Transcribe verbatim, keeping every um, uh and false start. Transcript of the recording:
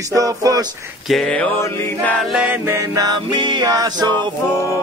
Στο φως και όλοι να λένε να μία σοφός.